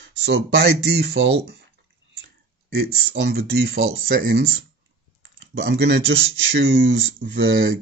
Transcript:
So by default, it's on the default settings, but I'm going to just choose the